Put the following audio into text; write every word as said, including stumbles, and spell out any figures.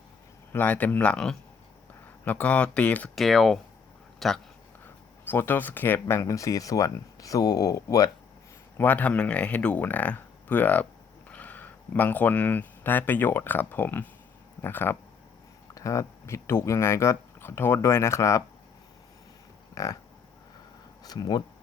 ลายเต็มหลัง แล้วก็ตีสเกลจาก Photoscape แบ่งเป็น สี่ ส่วนสู่ Word ว่าทำยังไงให้ดูนะ เพื่อบางคนได้ประโยชน์ครับผมนะครับ ถ้าผิดถูกยังไงก็ขอโทษด้วยนะครับอ่ะสมมุติ